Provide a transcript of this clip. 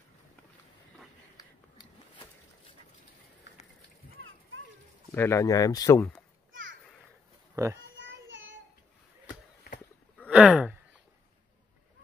Đây là nhà em Sùng. Đây.